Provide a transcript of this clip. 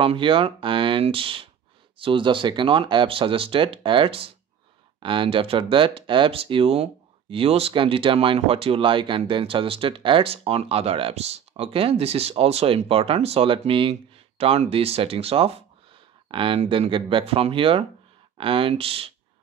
From here and choose the second one, app suggested ads, and after that apps you use can determine what you like and then suggested ads on other apps. Okay, this is also important. So let me turn these settings off and then get back from here. And